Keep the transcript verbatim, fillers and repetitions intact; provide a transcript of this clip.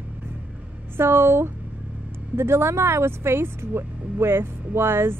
So the dilemma I was faced w- with was,